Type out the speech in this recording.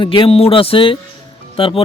Game mode আছে, তারপর।